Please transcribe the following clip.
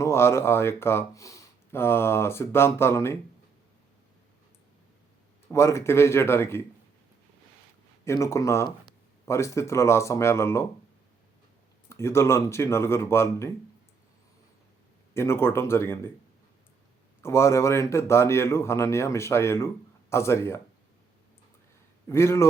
ఆ యొక్క సిద్ధాంతాలని వారికి తెలియజేయడానికి ఎన్నుకున్న పరిస్థితులలో ఆ సమయాలలో యూదుల నుంచి నలుగురు బాలుని ఎన్నుకోవటం జరిగింది. వారు ఎవరంటే దానియేలు, హనన్యా, మిషాయేలు, అజర్యా. వీరిలో.